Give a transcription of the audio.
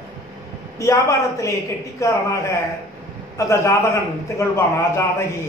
வியாபாரத்திலே கெட்டிக்காரனாக அந்த ஜாதகன் திகழ்வானா, ஜாதகி.